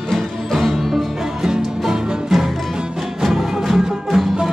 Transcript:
(no speech)